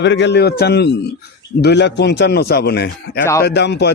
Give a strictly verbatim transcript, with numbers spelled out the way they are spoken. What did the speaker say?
গেলে হচ্ছেন দুই লাখ পঞ্চান্ন চাবনে, একটার দাম।